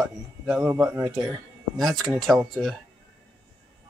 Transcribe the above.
That little button right there. And that's going to tell it to.